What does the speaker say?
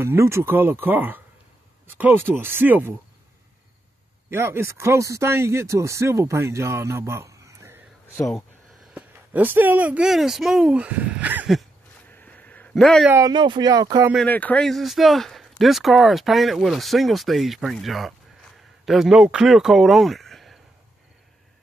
Neutral color car. It's close to a silver. Yeah, it's the closest thing you get to a silver paint job now about. So it still look good and smooth. Now y'all know, for y'all comment that crazy stuff, this car is painted with a single stage paint job. There's no clear coat on it.